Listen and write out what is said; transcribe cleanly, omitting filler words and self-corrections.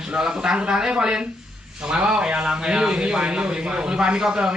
เรากูตามเอ้ยฟอร์เรน ดอกไม้ว่า พยายาม อยู่ อยู่อยู่อยู่ บริฟายมีก็เกิด